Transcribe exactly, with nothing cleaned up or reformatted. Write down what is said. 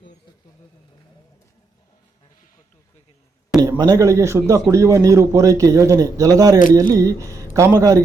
ಮನೆಗಳಿಗೆ ಶುದ್ಧ ಕುಡಿಯುವ ನೀರು ಪೂರೈಕೆ ಯೋಜನೆ ಜಲಧಾರೆ ಅಡಿಯಲ್ಲಿ ಕಾಮಗಾರಿ.